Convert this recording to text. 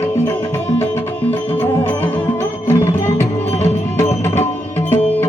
(no speech)